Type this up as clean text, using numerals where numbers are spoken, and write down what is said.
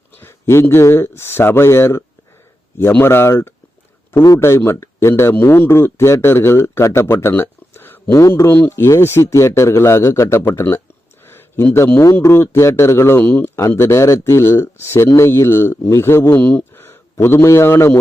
இங்கு சபையர், Emerald, blue diamond என்ற 3 தியேட்டர்கள் கட்டப்பட்டன. மூன்றும் ஏசி தியேட்டர்களாக கட்டப்பட்டன. இந்த 3 தியேட்டர்களும் அந்த நேரத்தில் சென்னையில் மிகவும் புதுமையான.